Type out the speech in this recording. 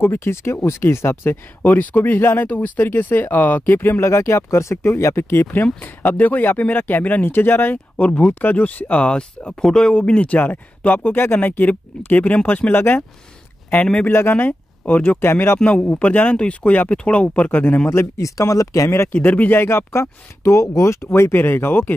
को भी खींच के उसके हिसाब से, और इसको भी हिलाना है तो उस तरीके से के फ्रेम लगा के आप कर सकते हो। यहाँ पे के फ्रेम, अब देखो यहाँ पे मेरा कैमरा नीचे जा रहा है और भूत का जो फोटो है वो भी नीचे आ रहा है। तो आपको क्या करना है, के फ्रेम फर्स्ट में लगाया, एंड में भी लगाना है, और जो कैमरा अपना ऊपर जा रहा है तो इसको यहाँ पे थोड़ा ऊपर कर देना है। मतलब इसका मतलब कैमरा किधर भी जाएगा आपका तो घोस्ट वहीं पे रहेगा। ओके।